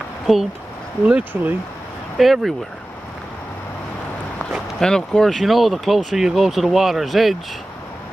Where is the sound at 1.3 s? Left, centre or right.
Right.